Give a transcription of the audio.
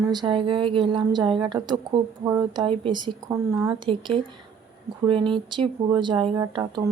জায়গায় গেলাম, জায়গাটা তো খুব বড়, তাই বেশিক্ষণ না থেকে ঘুরে নিচ্ছি পুরো জায়গাটা।